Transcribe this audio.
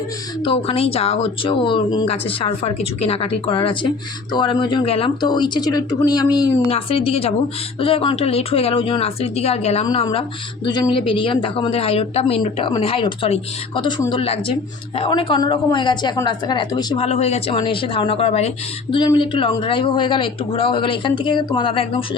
তো ওখানেই যাওয়া হচ্ছে। ও গাছের সার ফার কিছু কেনাকাটি করার আছে, তো আর আমি ওই জন্য গেলাম। তো ইচ্ছে ছিল একটুখানি আমি নার্সারির দিকে যাব, তো যাই হোক অনেকটা লেট হয়ে গেল, ওই জন্য নার্সারির দিকে আর গেলাম না। আমরা দুজন মিলে বেরিয়ে গেলাম। দেখো আমাদের হাই রোডটা, মেন রোডটা, মানে high road sorry, কত সুন্দর লাগছে। হ্যাঁ, অনেক অন্যরকম হয়ে গেছে এখন রাস্তাঘাট, এত বেশি ভালো হয়ে গেছে, মানে এসে ধারণা করার বাইরে। দুজন মিলে একটু লং ড্রাইভও হয়ে গেল, একটু ঘোরাও হয়ে গেলো। এখান থেকে তোমার দাদা একদম সোজা।